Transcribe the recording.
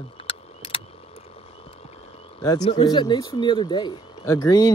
That's crazy. No, is that Nate's from the other day? A green.